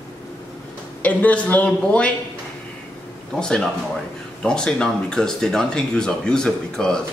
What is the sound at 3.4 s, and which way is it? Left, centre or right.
Speech, centre.